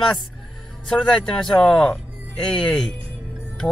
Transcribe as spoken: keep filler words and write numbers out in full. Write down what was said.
ます。それでは行ってみましょう。えいえい。